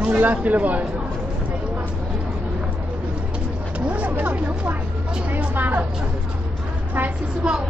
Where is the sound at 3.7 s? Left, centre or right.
Right.